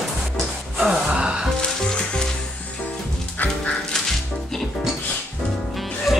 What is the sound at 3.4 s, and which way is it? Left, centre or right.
Music, left.